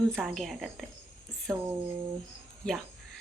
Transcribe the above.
Use ಆಗೇ ಆಗುತ್ತೆ. So yeah.